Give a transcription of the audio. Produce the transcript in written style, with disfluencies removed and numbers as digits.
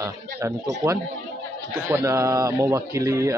Dan untuk puan mewakili.